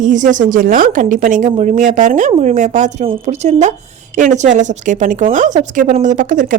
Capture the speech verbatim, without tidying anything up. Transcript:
ஈஸியாக செஞ்சிடலாம். கண்டிப்பாக நீங்கள் முழுமையாக பாருங்கள். முழுமையாக பார்த்துட்டு உங்களுக்கு பிடிச்சிருந்தா என்னோட சேனலை சப்ஸ்கிரைப் பண்ணிக்கோங்க. சப்ஸ்கிரைப் பண்ணும்போது பக்கத்தில் இருக்க